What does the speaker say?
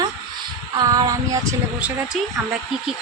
আর আমি আর ছেলে বসে গেছি। আমরা কি কি।